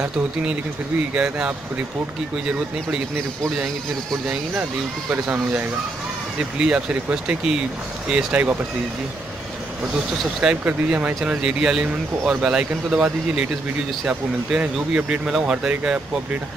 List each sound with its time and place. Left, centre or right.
1.1 s speech: centre
5.3 s speech: right
10.4 s speech: centre